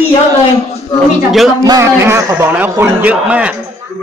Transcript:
เยอะเลย คนเยอะมากนะฮะขอบอกนะคนเยอะมาก